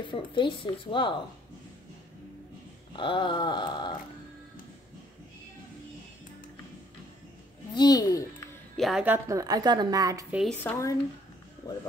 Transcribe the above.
Different faces. Wow. Yeah, I got a mad face on. What about